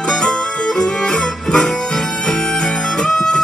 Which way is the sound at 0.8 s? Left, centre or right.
Centre.